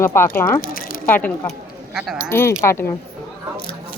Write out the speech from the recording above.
பார்க்கலாம். காட்டுங்கக்கா. காட்டவா? ம், காட்டுங்க.